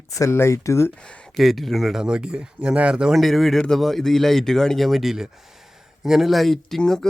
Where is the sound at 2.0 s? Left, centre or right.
Centre.